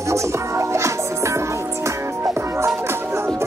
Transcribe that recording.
Society.